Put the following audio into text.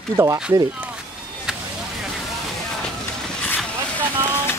呢度啊，Lily。